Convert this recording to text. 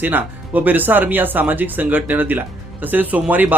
सेना व बिरसा आर्मी या सामाजिक संघटनेनं दिला. तसेच सोमवारी.